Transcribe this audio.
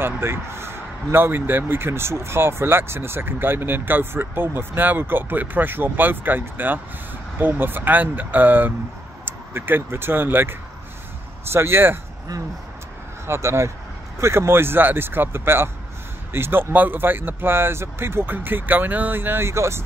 Sunday, knowing then we can sort of half relax in the second game and then go for it Bournemouth. Now we've got a bit of pressure on both games now, Bournemouth and the Ghent return leg. So yeah, I don't know. Quicker Moyes is out of this club, the better. He's not motivating the players. People can keep going, oh, you know, you got to